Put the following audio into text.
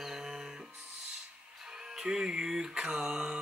Do you come?